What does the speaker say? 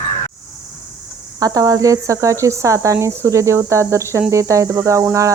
आता वाजले आहेत सकाळचे 7 आणि सूर्यदेवता दर्शन देत आहेत बघा. उन्हाळा.